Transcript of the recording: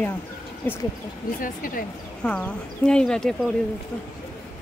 यहाँ इसके ऊपर रिसेस के टाइम। हाँ, यहीं बैठे पौड़ी के ऊपर।